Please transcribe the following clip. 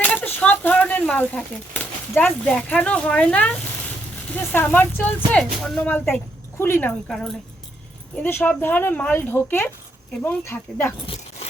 কাছে সব ধরনের মাল থাকে, জাস্ট দেখানো হয় না যে সামার চলছে, অন্য মাল তাই খুলি না ওই কারণে, কিন্তু সব ধরনের মাল ঢোকে এবং থাকে। দেখো।